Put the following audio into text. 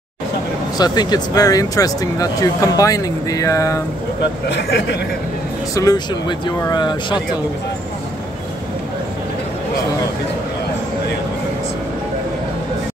So I think it's very interesting that you're combining the solution with your shuttle. So.